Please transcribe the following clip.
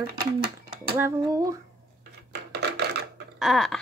Working level.